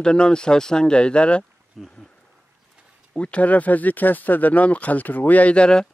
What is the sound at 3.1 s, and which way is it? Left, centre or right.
Speech, left.